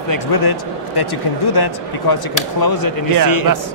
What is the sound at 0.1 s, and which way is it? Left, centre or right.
A man's voice, left.